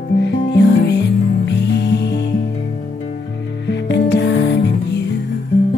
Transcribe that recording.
You're in me, and I'm in you.